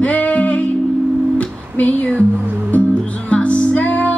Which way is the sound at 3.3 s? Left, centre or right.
Left.